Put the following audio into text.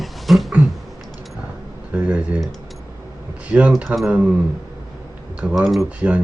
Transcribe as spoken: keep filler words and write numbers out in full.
저희가 이제 귀환 타는, 그러니까 마을로 귀환.